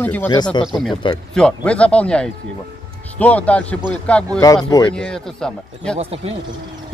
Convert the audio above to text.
Вот этот документ. Так. Все, вы заполняете его. Что дальше будет, как будет, вас уже не это самое. Это у вас так принято?